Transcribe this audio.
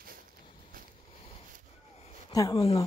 That one